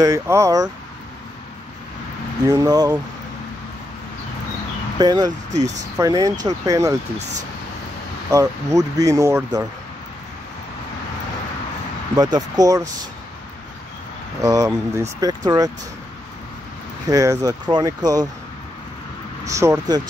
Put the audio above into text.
They are, you know, penalties, financial penalties would be in order. But of course, the inspectorate has a chronic shortage.